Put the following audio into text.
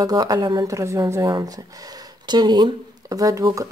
Element rozwiązujący. Czyli według